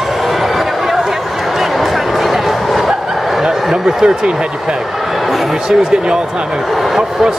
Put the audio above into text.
We know what we have to do to win, and we're trying to do that. Number 13 had you pegged. I mean, she was getting you all the time. I mean, how frustrating.